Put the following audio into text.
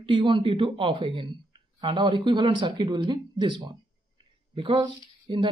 T1, T2 off again, and our equivalent circuit will be this one, because in the